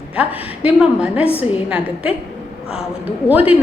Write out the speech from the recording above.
ನಿಮ್ಮ ಮನಸ್ಸು ಏನಾಗುತ್ತೆ, ಆ ಒಂದು ಓದಿನ.